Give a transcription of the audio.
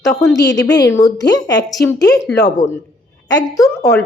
তখন দিয়ে দেবেন এর মধ্যে এক চিমটে লবণ, একদম অল্প।